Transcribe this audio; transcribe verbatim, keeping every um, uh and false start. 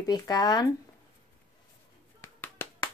Pipihkan.